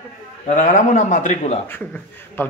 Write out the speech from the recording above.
Le regalamos una matrícula. Pel.